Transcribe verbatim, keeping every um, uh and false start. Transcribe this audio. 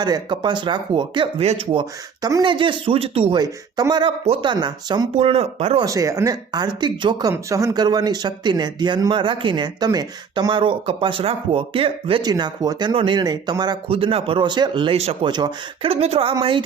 કપાસ રાખવો કે વેચવો, તમને જે સૂઝતું હોય તમારા પોતાના સંપૂર્ણ ભરોસે અને આર્થિક જોખમ સહન કરવાની શક્તિને ધ્યાનમાં રાખીને તમે તમારો કપાસ રાખવો કે વેચી નાખવો તેનો નિર્ણય તમારા ખુદના ભરોસે લઈ શકો છો. ખેડૂત મિત્રો, આ માહિતી.